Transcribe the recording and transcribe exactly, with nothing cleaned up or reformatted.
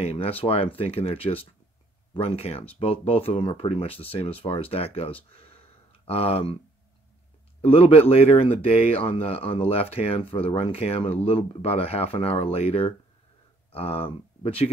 That's why I'm thinking they're just RunCams. Both both of them are pretty much the same as far as that goes. Um, a little bit later in the day on the on the left hand for the RunCam, a little about a half an hour later. Um, but you can.